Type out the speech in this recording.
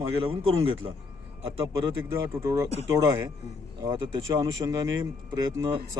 मागे लागून करून घेतला. आता परत एकदा तुटवडा आहे, तर त्याच्या अनुषंगाने प्रयत्न.